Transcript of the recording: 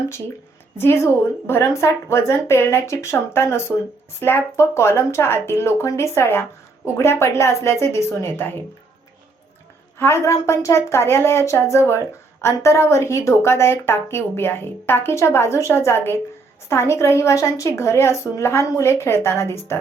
ची झीज होऊन भरमसाठ वजन पेलण्याची क्षमता नसून स्लॅब व कॉलमच्या आतील लोखंडी सळ्या उघड्या पडल्या असल्याचे दिसून येत आहे. हाळ ग्रामपंचायत कार्यालयाच्या जवळ अंतरावर ही धोकादायक टाकी उभी आहे. टाकीच्या बाजूच्या जागेत स्थानिक रहिवाशांची घरे असून लहान मुले खेळताना दिसतात.